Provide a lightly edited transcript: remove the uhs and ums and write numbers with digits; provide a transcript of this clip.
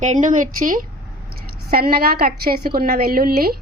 ఎండుమిర్చి, సన్నగా కట్ చేసుకున్న వెల్లుల్లి.